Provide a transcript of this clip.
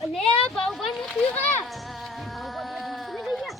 લે ભાઉભા, નું થયું? હા.